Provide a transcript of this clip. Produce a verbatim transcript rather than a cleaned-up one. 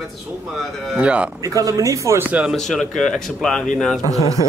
Met de zon, maar... Uh... Ja. Ik kan het me niet voorstellen met zulke exemplaren hier naast me.